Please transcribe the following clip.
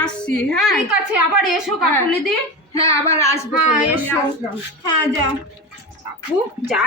আসছি। হ্যাঁ। ঠিক আছে, আবার এসো কাকুলিদি। হ্যাঁ, আবার আসবো। হ্যাঁ, এসো। হ্যাঁ, যাও। কাকু যা।